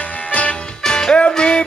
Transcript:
Every